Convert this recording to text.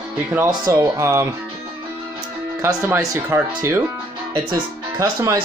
You can also customize your cart too. It says customize